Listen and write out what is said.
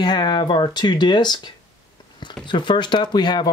We have our two discs. So first up we have